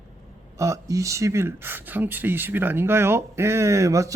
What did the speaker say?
아, 21, 37에 21 아닌가요? 예, 맞죠?